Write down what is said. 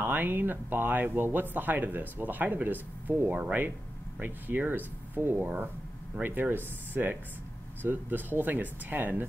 9 by, well, what's the height of this? Well, the height of it is 4, right? Right here is 4, and right there is 6. So this whole thing is 10.